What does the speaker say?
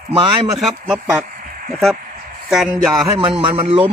ไม้มาครับมาปักนะครับ กันอย่าให้มันล้ม